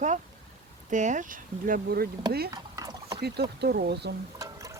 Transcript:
Теж для боротьби з фітофторозом.